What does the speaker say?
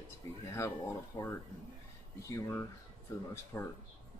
To be. It had a lot of heart, and the humor, for the most part,